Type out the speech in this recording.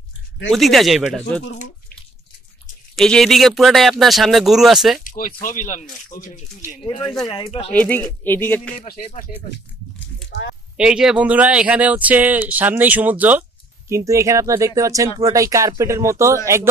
ওদিক দিয়ে যাই বেটা। এই যে এইদিকে পুরোটাই আপনার সামনে গরু আছে। এইদিকে এই যে বন্ধুরা, এখানে হচ্ছে সামনেই সমুদ্র, কিন্তু এখানে আপনারা দেখতে পাচ্ছেন পুরোটাই কার্পেটের মতো একদম।